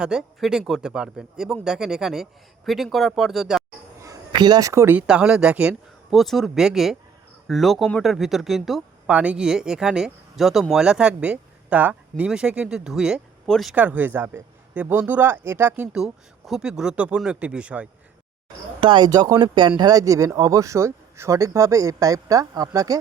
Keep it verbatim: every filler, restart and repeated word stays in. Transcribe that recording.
সাথে ফিটিং করতে পারবেন। এবং দেখেন এখানে ফিটিং করার পর যদি ফ্লাশ করি তাহলে দেখেন প্রচুর বেগে লোকোমোটর ভিতর কিন্তু পানি গিয়ে এখানে যত ময়লা থাকবে তা নিমেষে কিন্তু ধুয়ে পরিষ্কার হয়ে যাবে। তো বন্ধুরা, এটা কিন্তু খুবই গুরুত্বপূর্ণ একটি বিষয়। তাই যখন প্যান ঢালাই দিবেন অবশ্যই সঠিকভাবে এই পাইপটা আপনাকে।